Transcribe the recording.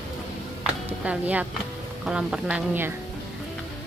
Kita lihat kolam renangnya.